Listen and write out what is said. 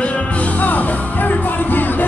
Everybody get